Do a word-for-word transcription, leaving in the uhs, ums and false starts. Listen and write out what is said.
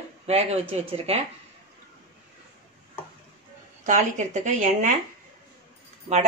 வேக வச்சு வச்சுருக்கேன். தாளிக்கிறதுக்கு எண்ணெய், வடை.